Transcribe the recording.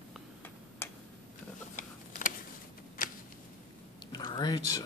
All right.